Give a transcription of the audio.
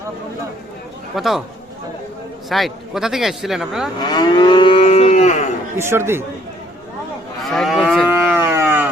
কত? 60। কোথা থেকে এসেছিলেন আপনারা? ঈশ্বরদী। 60 বলছেন।